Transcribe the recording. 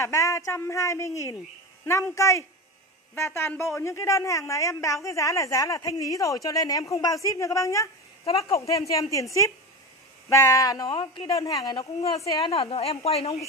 320.000 5 cây. Và toàn bộ những cái đơn hàng là em báo cái giá là thanh lý rồi, cho nên là em không bao ship nha các bác nhá. Các bác cộng thêm cho em tiền ship. Và nó cái đơn hàng này nó cũng sẽ là em quay nó cũng.